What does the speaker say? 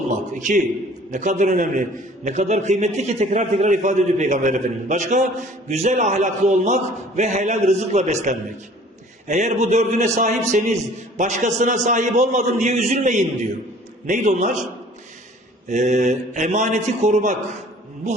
Olmak. İki, ne kadar önemli, ne kadar kıymetli ki tekrar tekrar ifade ediyor Peygamber Efendimiz. Başka, güzel ahlaklı olmak ve helal rızıkla beslenmek. Eğer bu dördüne sahipseniz başkasına sahip olmadım diye üzülmeyin diyor. Neydi onlar? Emaneti korumak. Bu